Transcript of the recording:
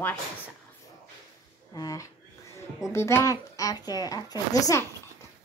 Wash this off. We'll be back after this ad.